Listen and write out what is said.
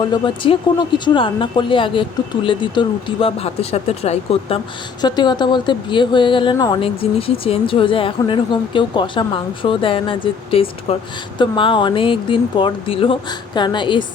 বলো বা যে কোনো কিছু রান্না করলে আগে একটু তুলে দিত, রুটি বা ভাতের সাথে ট্রাই করতাম। সত্যি কথা বলতে বিয়ে হয়ে গেলে না অনেক জিনিসই চেঞ্জ হয়ে যায়। এখন এরকম কেউ কষা মাংসও দেয় না যে টেস্ট কর। তো মা অনেক দিন পর দিল, কেননা।